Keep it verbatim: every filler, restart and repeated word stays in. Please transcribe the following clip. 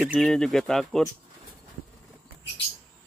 Kecilnya juga takut.